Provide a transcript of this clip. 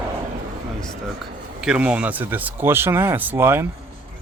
Ось так. Кермо у нас іде скошене, S-Line.